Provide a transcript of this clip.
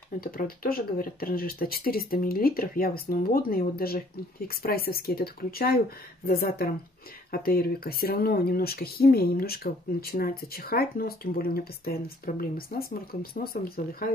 Это, правда, тоже говорят транжирство. 400 миллилитров, я в основном водные, вот даже экспрессовский этот включаю с дозатором от Эйрвика. Все равно немножко химия, немножко начинается чихать нос, тем более у меня постоянно проблемы с насморком, с носом, задыхаюсь.